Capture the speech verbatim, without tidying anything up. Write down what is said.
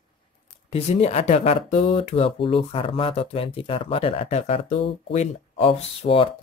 Di sini ada kartu dua puluh karma atau dua puluh karma dan ada kartu Queen of Swords.